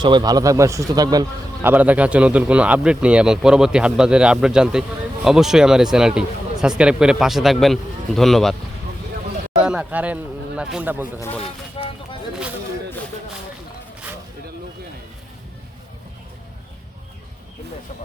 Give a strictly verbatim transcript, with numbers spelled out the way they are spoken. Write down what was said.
সবাই ভালো থাকবেন, সুস্থ থাকবেন। আবার দেখা হচ্ছে নতুন কোনো আপডেট নিয়ে এবং পরবর্তী হাট বাজারের আপডেট জানতে অবশ্যই আমার এই চ্যানেলটি সাবস্ক্রাইব করে পাশে থাকবেন। ধন্যবাদ। না কারেন্ট না কোনটা বলতেছেন বলেন।